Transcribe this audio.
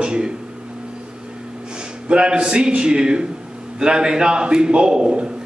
You. But I beseech you that I may not be bold.